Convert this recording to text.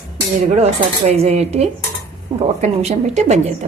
మీరు కూడా ఒకసారి ట్రై చేయండి. ఇంకా ఒక్క నిమిషం పెట్టి బంద్ చేద్దాం.